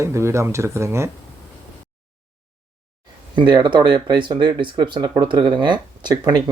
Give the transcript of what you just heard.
இந்த வீடு அமைஞ்சிருக்குதுங்க. இந்த இடத்தோடைய ப்ரைஸ் வந்து டிஸ்கிரிப்ஷனில் கொடுத்துருக்குதுங்க, செக் பண்ணிக்கங்க.